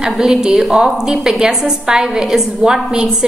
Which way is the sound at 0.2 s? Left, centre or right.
Centre.